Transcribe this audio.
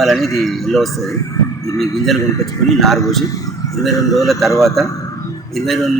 ఇది ఎల్లో వస్తుంది. ఇది మీ గింజలు కొనుక్కొచ్చుకొని నారు పోసి 22 రోజుల తర్వాత 22.